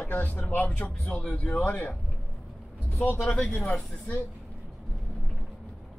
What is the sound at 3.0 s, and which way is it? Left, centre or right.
Speech, left.